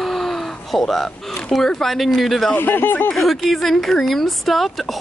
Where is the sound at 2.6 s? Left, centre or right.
Left.